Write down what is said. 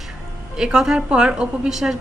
এ কথার পর অপু বিশ্বাস।